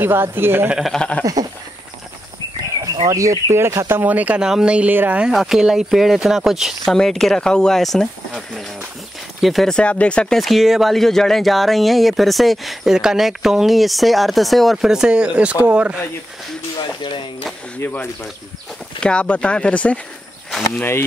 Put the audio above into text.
की बात ये है। और ये पेड़ ख़त्म होने का नाम नहीं ले रहा है, अकेला ही पेड़ इतना कुछ समेट के रखा हुआ है इसने। अपने आप में। ये फिर से आप देख सकते हैं इसकी ये वाली जो जड़ें जा रही हैं ये फिर से कनेक्ट होंगी इससे अर्थ से, और फिर से इसको और ये पीली वाली जड़ें आएंगी, ये वाली बढ़ती। क्या आप बताएं फिर से? नई।